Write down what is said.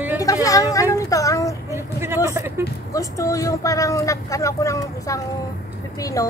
Hindi kasi ang ano nito, ang gusto yung parang nag ano ako ng isang pipino.